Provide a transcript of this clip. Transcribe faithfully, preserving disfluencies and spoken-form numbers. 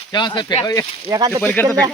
चव्हाण साहेब, फेका. ते पलीकडचं एखादं पिक्चर. फेका.